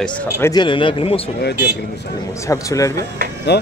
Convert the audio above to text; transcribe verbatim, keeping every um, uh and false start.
غير ديال هناك الموس ولا؟ غير ديال الموس. الموس. شحال قلتوا لها البيع؟